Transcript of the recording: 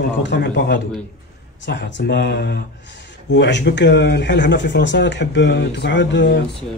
Contrat مع البارادو. Oui. صح، تسمى وعجبك الحال هنا في فرنسا، تحب تقعد؟ Bien sûr.